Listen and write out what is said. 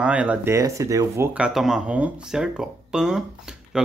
Ela desce, daí eu vou, cato a marrom, certo? Ó, pã.